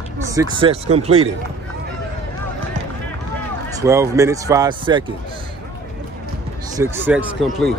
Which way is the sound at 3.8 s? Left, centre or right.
Centre.